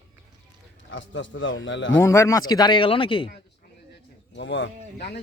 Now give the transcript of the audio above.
আস্তে আস্তে দাও, নাহলে। মোহন ভাইয়ের মাছ কি দাঁড়িয়ে গেল নাকি? মামা।